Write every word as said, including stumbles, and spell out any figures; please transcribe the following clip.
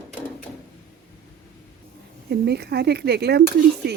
เห็นไหมคะเด็กๆเริ่มขึ้นสี